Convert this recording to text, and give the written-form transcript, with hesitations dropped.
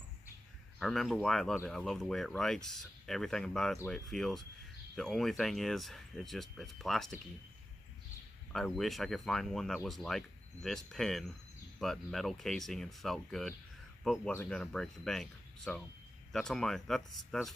I remember why I love it. I love the way it writes, everything about it, the way it feels. The only thing is, it's plasticky. I wish I could find one that was like this pen, but metal casing and felt good, but wasn't going to break the bank. So that's on my, that's